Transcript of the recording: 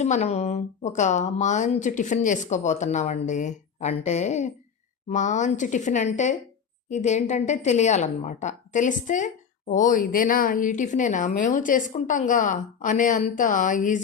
మనము ఒక మంచి టిఫిన్ చేసుకోబోతున్నామండి. అంటే మంచి టిఫిన్ అంటే ఇదేంటంటే తెలియాలన్నమాట. తెలిస్తే ఓ ఇదేనా, ఈ టిఫినేనా, మేము చేసుకుంటాంగా అనే అంత ఈజీ.